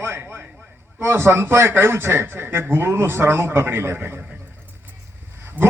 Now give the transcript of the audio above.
તો સંતોએ કહ્યું છે કે ગુરુનું શરણું પકડી લે.